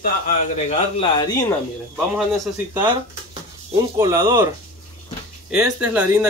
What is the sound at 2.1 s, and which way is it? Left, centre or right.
Speech, centre.